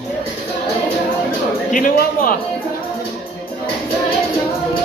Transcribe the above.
Kinuha mo ah.